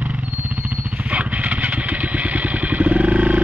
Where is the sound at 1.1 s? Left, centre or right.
Right.